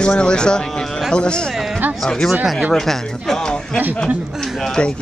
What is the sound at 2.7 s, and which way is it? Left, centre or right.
Speech, centre.